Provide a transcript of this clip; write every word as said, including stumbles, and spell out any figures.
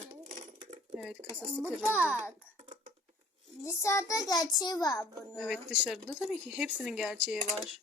Evet, kasası Bu kırıldı. Bak. Dışarıda gerçeği var bunun. Evet, dışarıda tabii ki hepsinin gerçeği var.